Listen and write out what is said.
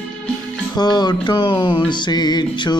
होठों से।